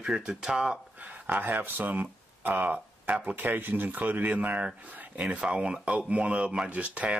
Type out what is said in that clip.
Here at the top, I have some applications included in there, and if I want to open one of them, I just tap.